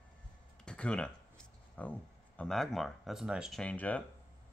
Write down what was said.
Kakuna. Oh, a Magmar. That's a nice change up.